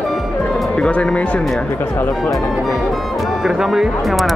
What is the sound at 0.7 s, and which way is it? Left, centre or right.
Speech, centre.